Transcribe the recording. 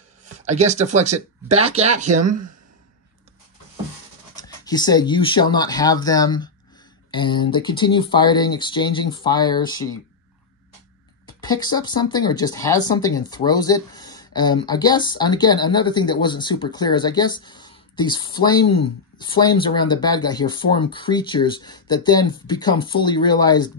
I guess deflects it back at him. He said, "You shall not have them." And they continue fighting, exchanging fire. She picks up something or just has something and throws it. I guess, and again, another thing that wasn't super clear is I guess these flames around the bad guy here form creatures that then become fully realized.